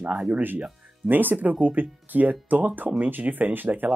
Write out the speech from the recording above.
Na radiologia. Nem se preocupe que é totalmente diferente daquela